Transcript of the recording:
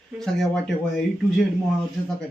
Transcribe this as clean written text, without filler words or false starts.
सगळ्या वाट्या गोळ्या A to Z मोहाच्या.